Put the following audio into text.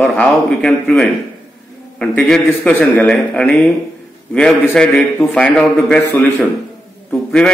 Or how we can prevent. आनी तेजेर discussion केलें आनी we have decided to find out the best solution to prevent.